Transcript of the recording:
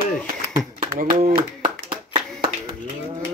Bravo.